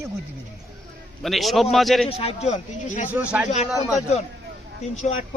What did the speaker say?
মানে সব মাজারে 360 জন, 360 জন, 358 জন, 308।